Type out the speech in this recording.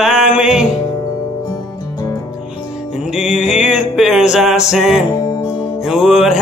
Like me? And do you hear the prayers I send? And what